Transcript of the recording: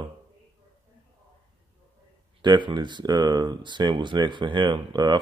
Definitely seeing what's next for him. I